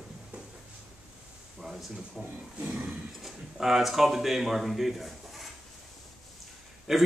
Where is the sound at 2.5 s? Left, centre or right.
Right.